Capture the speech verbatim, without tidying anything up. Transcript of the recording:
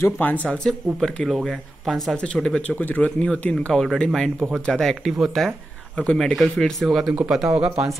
जो पाँच साल से ऊपर के लोग हैं। पाँच साल से छोटे बच्चों को ज़रूरत नहीं होती, उनका ऑलरेडी माइंड बहुत ज़्यादा एक्टिव होता है और कोई मेडिकल फील्ड से होगा तो उनको पता होगा पाँच।